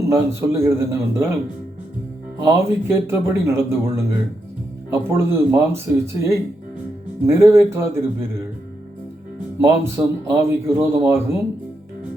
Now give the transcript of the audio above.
நான் சொல்லுகிறது என்னவென்றால், ஆவிக்கேற்றபடி நடந்து கொள்ளுங்கள், அப்பொழுது மாம்ச இச்சையை நிறைவேற்றாதிருப்பீர்கள். மாம்சம் ஆவிக்கு விரோதமாகவும்.